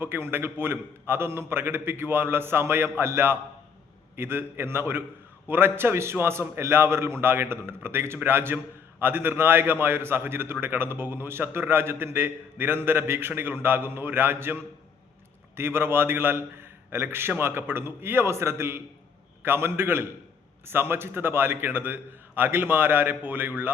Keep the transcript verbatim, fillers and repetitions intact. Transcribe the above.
ഒക്കെ ഉണ്ടെങ്കിൽ പോലും അതൊന്നും പ്രകടിപ്പിക്കുവാനുള്ള സമയം അല്ല ഇത് എന്ന ഒരു ഉറച്ച വിശ്വാസം എല്ലാവരിലും ഉണ്ടാകേണ്ടതുണ്ട്. പ്രത്യേകിച്ചും രാജ്യം അതിനിർണായകമായ ഒരു സാഹചര്യത്തിലൂടെ കടന്നു പോകുന്നു. ശത്രു രാജ്യത്തിന്റെ നിരന്തര ഭീഷണികൾ ഉണ്ടാകുന്നു. രാജ്യം തീവ്രവാദികളാൽ ലക്ഷ്യമാക്കപ്പെടുന്നു. ഈ അവസരത്തിൽ കമന്റുകളിൽ സമചിത്തത പാലിക്കേണ്ടത് അഖിൽ മാരാരെ പോലെയുള്ള.